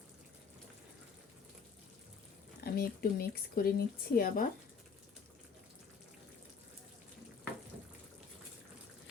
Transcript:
আমি একটু মিক্স করে নিচ্ছি আবার।